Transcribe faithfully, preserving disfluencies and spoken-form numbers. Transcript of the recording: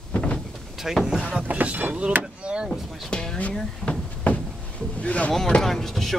Tighten that up just a little bit more with my spanner here. Do that one more time just to show.